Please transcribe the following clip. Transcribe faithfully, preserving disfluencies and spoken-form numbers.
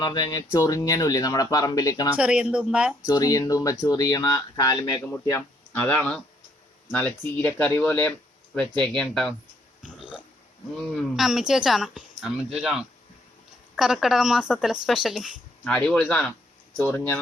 പറഞ്ഞു കഴിഞ്ഞാൽ ചൊറിഞ്ഞനുല്ലേ നമ്മുടെ പറമ്പിലിക്കണ ചെറിയ തുമ്പ. ചൊറിയൻ തുമ്പ, ചൊറിയണ കാലുമേക്ക മുട്ടിയ അതാണ്. നല്ല ചീരക്കറി പോലെ വെച്ചേക്കേണ്ട. അമ്മിച്ചി വെച്ചാണ്. അമ്മച്ചാണ്. കർക്കിടക മാസത്തിലെ സ്പെഷ്യൽ. അടിപൊളി സാധനം ചൊറിഞ്ഞ.